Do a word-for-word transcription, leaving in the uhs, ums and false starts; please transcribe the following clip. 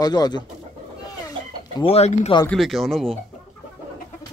आ जाओ आ जाओ, वो एग निकाल के लेके आओ ना वो।